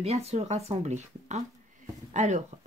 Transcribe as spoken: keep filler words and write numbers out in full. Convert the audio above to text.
Bien se rassembler. Hein. Alors,